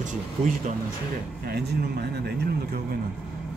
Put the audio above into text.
보이지도 않는 실내 그냥 엔진룸만 했는데 엔진룸도 결국에는.